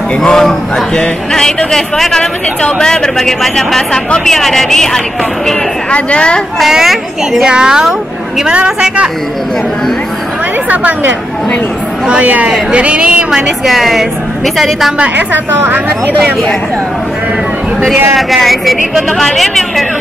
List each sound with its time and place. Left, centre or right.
0.2 s a woman's voice: centre
5.9 s a woman's voice: left
6.6 s a woman's voice: centre
10.7 s speech: right
13.7 s speech: centre
15.1 s speech: right
18.1 s speech: centre